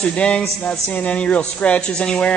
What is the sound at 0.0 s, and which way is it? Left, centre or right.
A man's voice, left.